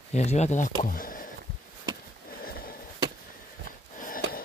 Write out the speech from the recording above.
È arrivata l'acqua.